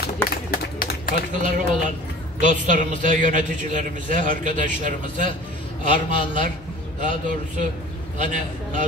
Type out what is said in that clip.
Katkıları olan dostlarımıza, yöneticilerimize, arkadaşlarımıza armağanlar, daha doğrusu hani.